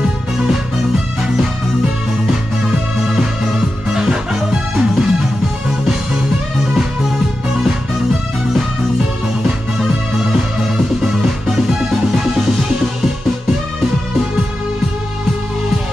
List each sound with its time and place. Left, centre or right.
0.0 s music: centre